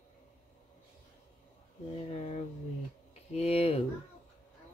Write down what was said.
There we go.